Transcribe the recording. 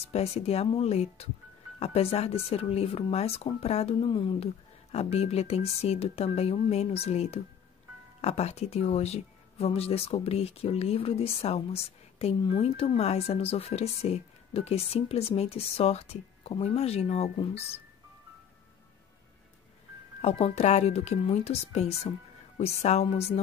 Espécie de amuleto. Apesar de ser o livro mais comprado no mundo, a Bíblia tem sido também o menos lido. A partir de hoje, vamos descobrir que o livro de Salmos tem muito mais a nos oferecer do que simplesmente sorte, como imaginam alguns. Ao contrário do que muitos pensam, os Salmos não